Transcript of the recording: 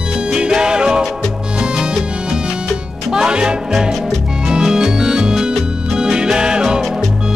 Minero, valiente, minero.